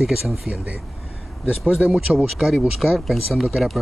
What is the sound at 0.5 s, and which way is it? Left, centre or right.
Speech, right.